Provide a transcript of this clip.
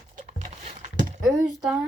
O yüzden.